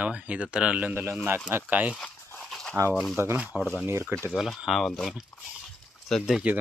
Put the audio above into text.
ಇದೇ ಥರ ಅಲ್ಲೊಂದು ಅಲ್ಲೊಂದು ನಾಲ್ಕು ನಾಲ್ಕು ಕಾಯಿ ಆ ಹೊಲ್ದಾಗನ ಹೊಡೆದ ನೀರು ಕಟ್ಟಿದ್ವಲ್ಲ ಆ ಹೊಲ್ದಾಗ ಸದ್ಯಕ್ಕೆ ಇದು.